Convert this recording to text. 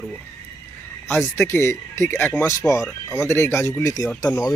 আজ থেকে ঠিক এক মাস পর আমাদের এই গাছগুলিতে অর্থাৎ।